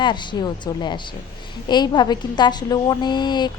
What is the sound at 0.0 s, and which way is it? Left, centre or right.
A woman's voice, centre.